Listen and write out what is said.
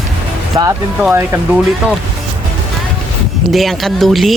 Sa atin to ay kanduli to. Hindi ang kanduli.